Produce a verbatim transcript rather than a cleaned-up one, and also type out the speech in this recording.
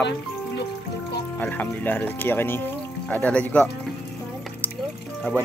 Alhamdulillah rezeki hari ni. Adalah juga. Abang.